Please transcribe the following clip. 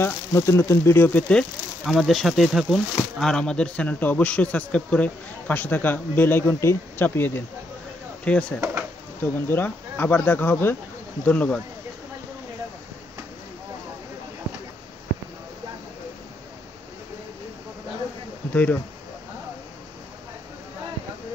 নতুন নতুন ভিডিও পেতে আমাদের সাথেই থাকুন, আর আমাদের চ্যানেলটা অবশ্যই সাবস্ক্রাইব করে পাশে থাকা বেল আইকনটি চাপিয়ে দিন, ঠিক আছে? তো বন্ধুরা, আবার দেখা হবে, ধন্যবাদ। ধৈর্য।